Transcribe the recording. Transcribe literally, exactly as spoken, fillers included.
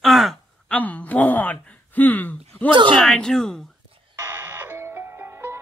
Uh, I'm bored. Hmm, what should I do?